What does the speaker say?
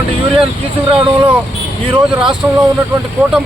యూరియాను తీసుకురావడంలో ఈరోజు రాష్ట్రంలో ఉన్నటువంటి కూటమి.